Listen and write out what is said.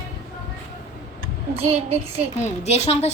জি, দেখছি। যে সংখ্যা।